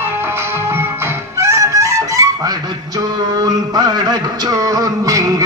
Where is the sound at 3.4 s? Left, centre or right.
Right.